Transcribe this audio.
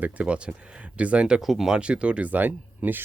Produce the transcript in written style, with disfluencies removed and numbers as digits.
দেখতে পাচ্ছেন ডিজাইনটা খুব মার্জিত ডিজাইন।